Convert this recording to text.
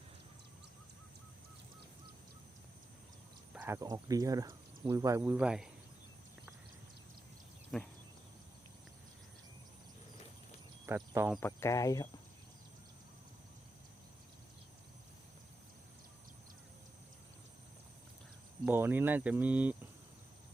ปลาก็ออกดีครับ วุ้ยไววุ้ยไว นี่ ปลาตองปลากายครับ บ่อนี้น่าจะมี